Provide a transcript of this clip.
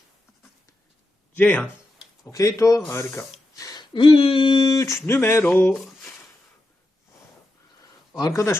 Ceyhan. Okey to harika. 3 numero. Arkadaş.